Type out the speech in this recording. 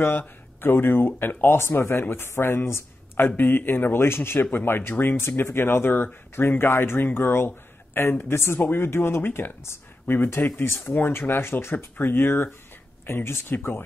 Go to an awesome event with friends. I'd be in a relationship with my dream significant other, dream guy, dream girl. And this is what we would do on the weekends. We would take these 4 international trips per year, and you just keep going.